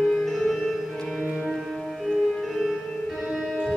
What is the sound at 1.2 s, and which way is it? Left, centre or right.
Music, centre.